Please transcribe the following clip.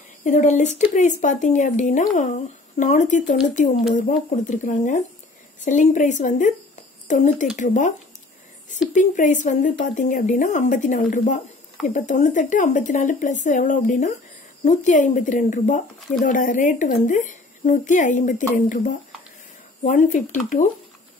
இதோட list price பார்த்தீங்க அப்படின்னா 499 ரூபா கொடுத்துருக்குறாங்க. செல்லிங் ப்ரைஸ் வந்து 98 ரூபா. ஷிப்பிங் ப்ரைஸ் வந்து பார்த்தீங்க அப்படின்னா 54 ரூபா. இப்போ 98 54 ப்ளஸ் எவ்வளோ அப்படின்னா 152 ரூபா. இதோட ரேட்டு வந்து 152 ரூபா, 152.